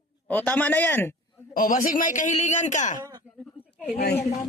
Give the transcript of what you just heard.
O, tama na yan. O, basig may kahilingan ka. Ay.